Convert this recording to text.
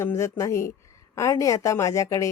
समजत नाही आणि आता माझ्याकडे.